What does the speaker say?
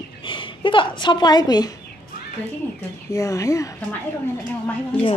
Iki kok sapa ae kuwi? Iki ngidul. Ya, ya. Temake rong enek nang omah wong. Ya.